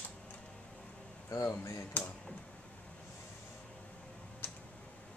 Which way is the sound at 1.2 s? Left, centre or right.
Left.